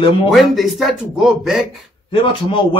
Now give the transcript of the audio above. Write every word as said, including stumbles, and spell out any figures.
When they start to go back, Ge ba thoma go.